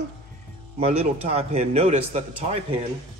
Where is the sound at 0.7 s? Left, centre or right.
Right.